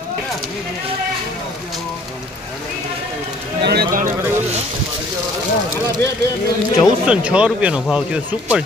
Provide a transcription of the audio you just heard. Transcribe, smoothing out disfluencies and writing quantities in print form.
1406 રૂપિયાનો ભાવ થયો. સુપર.